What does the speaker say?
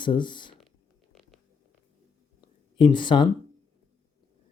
İnsan.